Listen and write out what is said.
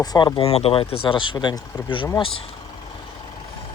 По фарбовому давайте зараз швиденько пробіжимось.